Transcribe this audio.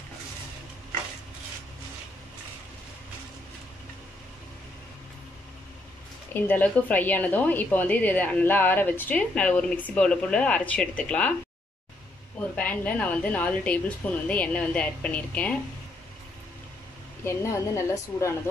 இந்த அளவுக்கு ஃப்ரை ஆனதும் இப்போ வந்து இது நல்லா ஆற வச்சுட்டு நான் ஒரு மிக்சி பவுலில் போட்டு அரைச்சி எடுத்துக்கலாம். ஒரு பேனில் நான் வந்து 4 டேபிள் ஸ்பூன் வந்து எண்ணெய் வந்து ஆட் பண்ணியிருக்கேன். எண்ணெய் வந்து நல்லா சூடானதும்